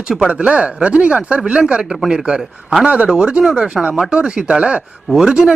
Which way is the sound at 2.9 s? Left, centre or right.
Centre.